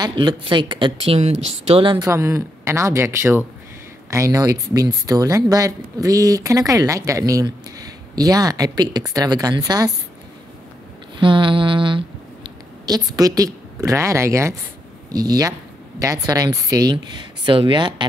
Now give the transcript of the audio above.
That looks like a team stolen from an object show. I know it's been stolen, but we kind of like that name. Yeah, I picked Extravaganzas. It's pretty rad, I guess. Yep, that's what I'm saying. So we are